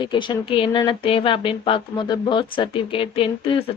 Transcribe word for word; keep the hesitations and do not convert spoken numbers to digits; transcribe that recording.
அப்ளிகேஷனுக்கு என்னென்ன தேவை அப்படின்னு பார்க்கும்போது birth certificate, tenth.